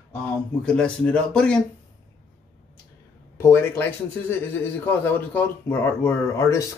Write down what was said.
We could lessen it up. But again, poetic license, is it called? Is that what it's called? Where artists